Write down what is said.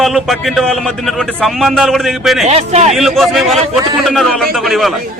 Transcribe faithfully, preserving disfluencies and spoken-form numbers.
వాళ్ళు పక్కింటి వాళ్ళ మధ్య ఉన్నటువంటి సంబంధాలు కూడా తెగిపోయినాయి. ఈ నీళ్ల కోసమే వాళ్ళు కొట్టుకుంటున్నారు వాళ్ళంతా కూడా ఇవాళ.